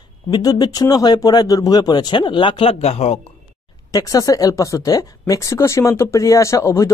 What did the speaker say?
বিদ্যুৎ বিচ্ছিন্ন হয়ে পড়ায় দুর্ভোগে পড়েছেন লাখ লাখ গ্রাহক। টেক্সাসের এলপাসোতে মেক্সিকো সীমান্ত পেরিয়ে আসা অবৈধ